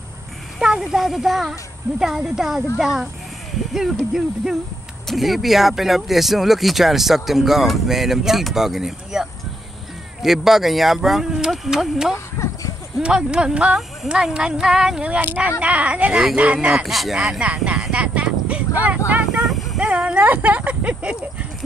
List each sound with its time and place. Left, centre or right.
0.6 s speech: centre
5.0 s speech: centre
12.4 s a sound: left
13.0 s speech: centre
15.2 s speech: right
16.1 s speech: centre
17.3 s speech: centre
19.4 s a sound: centre
19.8 s speech: centre